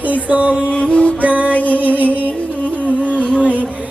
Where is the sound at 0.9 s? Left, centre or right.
Left.